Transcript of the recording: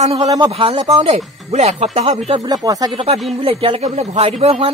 মানুহ হ'লে মই ভাল নাপাওঁ দেই। বোলে এসপ্তাহৰ ভিতৰত বোলে পইচা কেইটকা দিম বোলে, এতিয়ালৈকে বোলে ঘূৰাই দিবই হোৱা।